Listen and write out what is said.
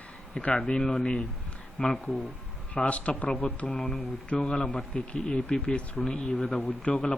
ఇక దీనిలోని మనకు రాష్ట్ర ప్రభుత్వంలోని ఉద్యోగాల భర్తీకి ఏపీపీఎస్లోని వివిధ ఉద్యోగాల.